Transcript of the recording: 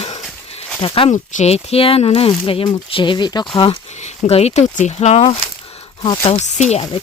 Rov qab mus tsev thiab no na, nkawd yuav mus tsev vim rau qhov nkawd ib tug txiv hlob ho tau xiam lawm.